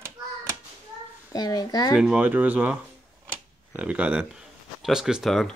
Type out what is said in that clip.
There we go. Flynn Rider as well. There we go then. Jessica's turn.